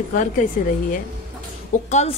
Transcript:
कर कैसे रही है वो कल।